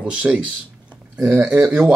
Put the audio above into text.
Vocês. Eu